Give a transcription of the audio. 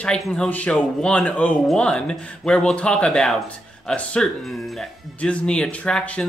Hiking Host Show 101, where we'll talk about a certain Disney attraction.